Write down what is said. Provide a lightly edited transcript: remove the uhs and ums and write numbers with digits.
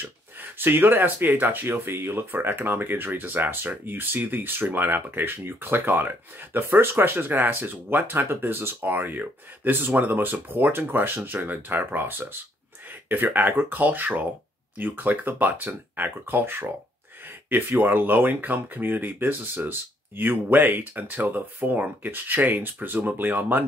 So you go to sba.gov, you look for economic injury disaster, you see the streamlined application, you click on it. The first question it's going to ask is, what type of business are you? This is one of the most important questions during the entire process. If you're agricultural, you click the button agricultural. If you are low-income community businesses, you wait until the form gets changed, presumably on Monday.